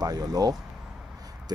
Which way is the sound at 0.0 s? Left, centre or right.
Right.